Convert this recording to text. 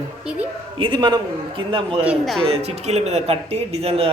ఇది మనం కింద చిటికీల మీద కట్టి డిజైన్.